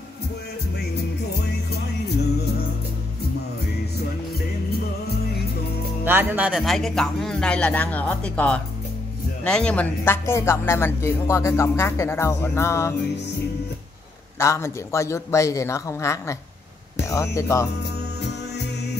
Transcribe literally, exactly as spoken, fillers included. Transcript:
Đó, chúng ta thể thấy cái cổng đây là đang ở optical. Nếu như mình tắt cái cổng này, mình chuyển qua cái cổng khác thì nó đâu nó đó, mình chuyển qua u ét bê thì nó không hát này, này optical.